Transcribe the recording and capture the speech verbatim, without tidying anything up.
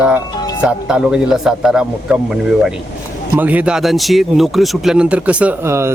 सात तालुका जिल्हा सातारा, मुक्काम मनवेवाडी. मग हे दादांशी नोकरी सुटल्यानंतर कसं अ,